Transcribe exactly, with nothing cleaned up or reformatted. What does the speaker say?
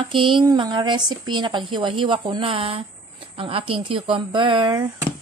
Aking mga recipe na paghiwa-hiwa ko na ang aking cucumber.